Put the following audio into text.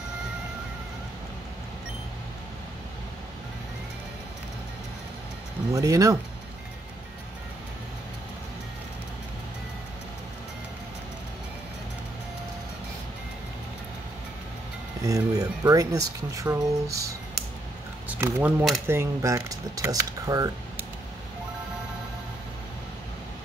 And what do you know? And we have brightness controls. Let's do one more thing back to the test cart.